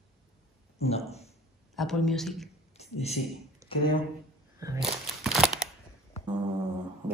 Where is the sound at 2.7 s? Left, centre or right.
Centre.